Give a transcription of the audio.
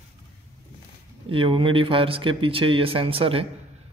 ये ह्यूमिडिफायर्स के पीछे ये सेंसर है।